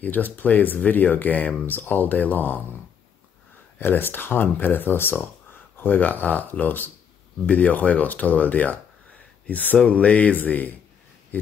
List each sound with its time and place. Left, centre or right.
0.0 s speech: left
3.8 s speech: left